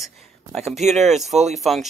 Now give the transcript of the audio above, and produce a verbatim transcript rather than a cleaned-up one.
My computer is fully functional.